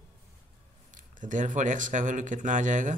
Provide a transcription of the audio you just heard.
तो therefore x का value कितना आ जाएगा?